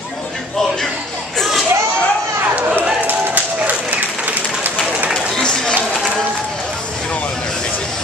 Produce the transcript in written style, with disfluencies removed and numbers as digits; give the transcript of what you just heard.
Easy.